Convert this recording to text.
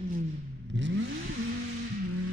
(no speech)